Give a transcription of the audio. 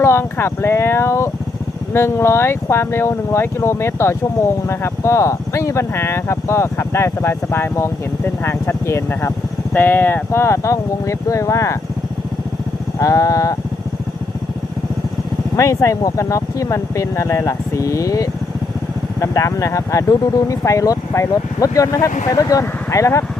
ลองขับแล้ว 100 ความเร็ว 100 กิโลเมตรต่อชั่วโมงนะครับ ก็ไม่มีปัญหาครับ ก็ขับได้สบายๆ มองเห็นเส้นทางชัดเจนนะครับ แต่ก็ต้องวงเล็บด้วยว่า ไม่ใส่หมวกกันน็อกที่มันเป็นอะไรล่ะ สี ดำๆนะครับดูดูดูนี่ไฟรถไฟรถรถยนต์นะครับนี่ไฟรถยนต์ไปแล้วครับ